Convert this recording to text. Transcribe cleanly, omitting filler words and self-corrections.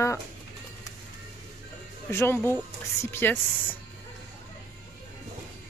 Jumbo 6 pièces.